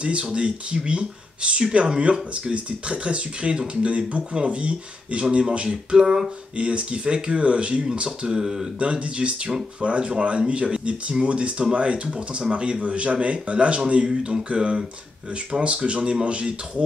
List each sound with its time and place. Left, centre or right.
0.3 s speech: right
5.5 s a sound: right
6.5 s speech: right
8.4 s speech: centre
8.7 s a man's voice: right